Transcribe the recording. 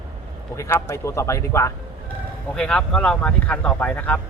โอเคครับ ไปตัวต่อไปดีกว่า โอเคครับ ก็เรามาที่คันต่อไปนะครับ